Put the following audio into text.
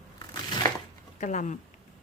กะหล่ำ